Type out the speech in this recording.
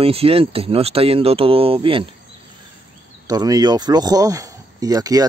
Incidente, no está yendo todo bien. Tornillo flojo y aquí